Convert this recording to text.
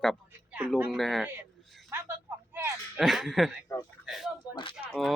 กับคุณลุงนะฮะ มาเบิ่งของแท้ โอ้